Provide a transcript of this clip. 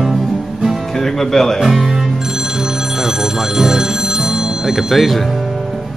Kan ik maar bellen, ja. Ja, volgens mij, ik heb deze.